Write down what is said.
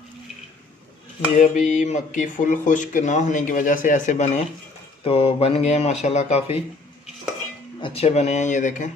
ये अभी मक्की फुल खुश्क ना होने की वजह से ऐसे बने, तो बन गए हैं माशाल्लाह, काफ़ी अच्छे बने हैं। ये देखें।